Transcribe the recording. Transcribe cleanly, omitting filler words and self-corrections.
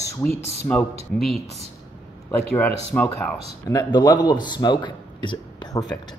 Sweet smoked meats, like you're at a smokehouse. And the level of smoke is perfect.